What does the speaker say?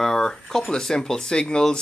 Are a couple of simple signals.